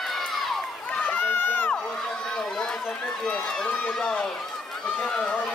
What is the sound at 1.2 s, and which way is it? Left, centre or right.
Crowd, left.